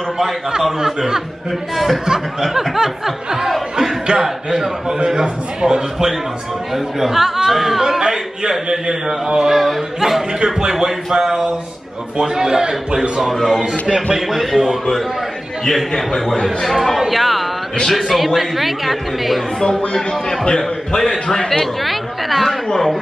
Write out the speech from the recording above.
The mic, I thought it was there. God damn. I just played myself. Let's go. Hey, yeah. He could play Wave Files. Unfortunately, I couldn't play the song that I was can't play Wave for, but yeah, he can't play Waves. Y'all, The shit's so wavy, you can't play Waves. So wavy, you can't play Waves. Yeah, play that Dream World. The drink that I Dream World.